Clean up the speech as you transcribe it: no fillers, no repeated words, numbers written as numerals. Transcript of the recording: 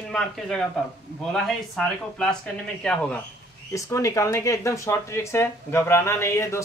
Mark के जगह पर बोला है इस सारे को प्लस करने में क्या होगा। इसको निकालने के एकदम शॉर्ट ट्रिक्स है, घबराना नहीं है दोस्तों।